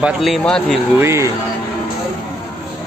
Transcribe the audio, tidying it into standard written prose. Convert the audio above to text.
45 dimbui.